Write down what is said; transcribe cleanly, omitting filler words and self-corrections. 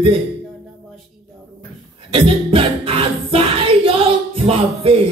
Day. He said, but as Zion travail.